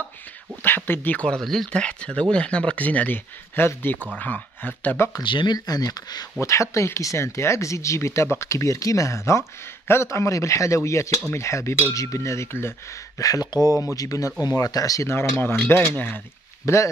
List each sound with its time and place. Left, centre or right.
0.7 s speech: left
1.1 s speech: centre
1.7 s speech: centre; by 5.1 s left
5.2 s speech: left
6.4 s speech: left
13.2 s speech: left
14.4 s speech: left
15.0 s speech: left
16.6 s speech: left